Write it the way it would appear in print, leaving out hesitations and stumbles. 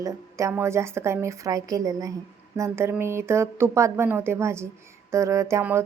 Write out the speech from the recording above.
त्यामुळे जास्त काय मी फ्राय केलेलं नाही. नंतर मी इथं तुपात बनवते भाजी, तर त्यामुळं.